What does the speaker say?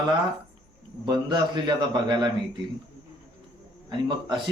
मला बंद असलेली आता बघायला मिळतील. आणि मग अशी.